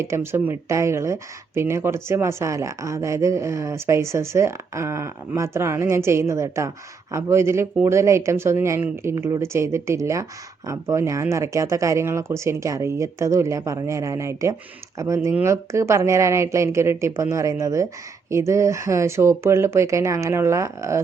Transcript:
ഐറ്റംസും മിഠായികൾ, പിന്നെ കുറച്ച് മസാല, അതായത് സ്പൈസസ് മാത്രമാണ് ഞാൻ ചെയ്യുന്നത് കേട്ടോ. അപ്പോൾ ഇതിൽ കൂടുതൽ ഐറ്റംസൊന്നും ഞാൻ ഇൻക്ലൂഡ് ചെയ്തിട്ടില്ല. അപ്പോൾ ഞാൻ നിറയ്ക്കാത്ത കാര്യങ്ങളെക്കുറിച്ച് എനിക്ക് അറിയത്തതുമില്ല പറഞ്ഞു തരാനായിട്ട്. അപ്പോൾ നിങ്ങൾക്ക് പറഞ്ഞു തരാനായിട്ടുള്ള എനിക്കൊരു ടിപ്പെന്ന് പറയുന്നത്, ഇത് ഷോപ്പുകളിൽ പോയി കഴിഞ്ഞാൽ അങ്ങനെയുള്ള